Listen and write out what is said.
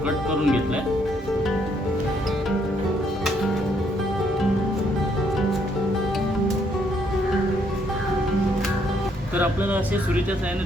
Cut करून घेतलाय. तर आपल्याला असे सुरीच्या साहाय्याने.